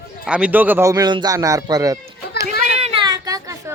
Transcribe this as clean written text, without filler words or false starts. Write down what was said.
आम्ही दोघं भाऊ मिळून जाणार परत. मी पण येणार. काका.